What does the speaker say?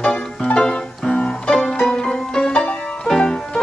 (no speech)